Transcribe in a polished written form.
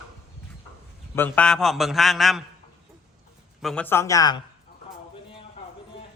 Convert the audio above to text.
เบิ่งปลาพร้อมเบิ่งทางนำ เบิ่งหมดสองอย่าง เอาเข่าไปเนี่ย เอาเข่าไปเนี่ย